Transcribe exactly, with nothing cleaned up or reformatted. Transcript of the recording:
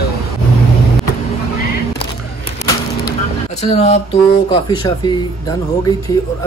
अच्छा जनाब, तो काफ़ी शाफ़ी डन हो गई थी और।